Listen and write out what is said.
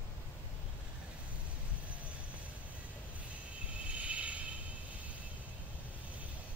(no speech)